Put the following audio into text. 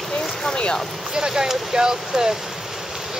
He's coming up. You're not going with the girls to